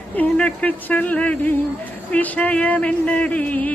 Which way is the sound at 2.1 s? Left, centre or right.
Left.